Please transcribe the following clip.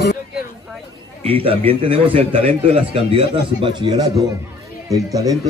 Y también tenemos el talento de las candidatas bachillerato, el talento.